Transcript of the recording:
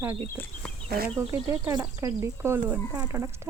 ಆಗಿತ್ತು. ಹೊರಗೆ ಹೋಗಿದ್ದೇ ತಡ, ಕಡ್ಡಿ ಕೋಲು ಅಂತ ಆಟ ಆಡೋಕೆ.